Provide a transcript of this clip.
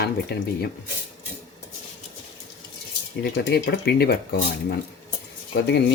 నానబెట్టిన బియ్యం ఇది కొద్దిగా ఇప్పుడు పిండి పట్టుకోవాలి మనం. కొద్దిగా.